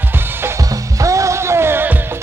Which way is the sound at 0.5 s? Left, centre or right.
Right.